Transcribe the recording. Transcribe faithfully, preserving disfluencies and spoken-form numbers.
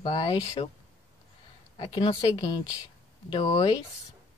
Baixo. Aqui no seguinte, dois.